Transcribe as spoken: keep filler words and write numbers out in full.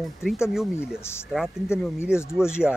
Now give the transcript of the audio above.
trinta mil milhas, tá? trinta mil milhas, duas diárias.